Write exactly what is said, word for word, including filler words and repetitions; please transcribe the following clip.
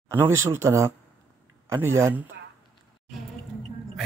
Anong resulta, nak? Ano yan?